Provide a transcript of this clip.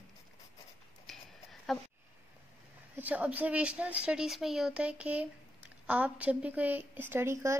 अब अच्छा, observational studies में ये होता है कि आप जब भी कोई स्टडी कर